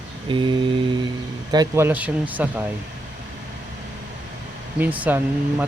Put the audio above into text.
Eh, kahit wala siyang sakay, minsan.